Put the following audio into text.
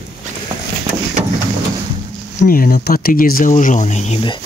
Nie no, patyk jest założony niby.